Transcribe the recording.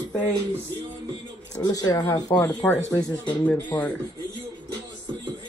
Space. Let me show y'all how far the parking space is for the middle part.